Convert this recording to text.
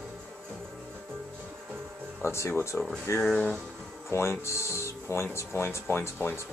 Let's see what's over here. Points, points, points, points, points.